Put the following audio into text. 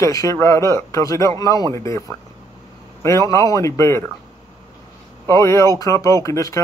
That shit right up, because they don't know any different. They don't know any better. Oh yeah, old Trump Oak in this country.